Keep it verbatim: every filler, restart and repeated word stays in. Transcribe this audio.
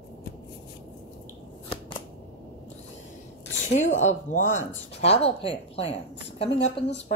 Two of Wands, travel plans coming up in the spring.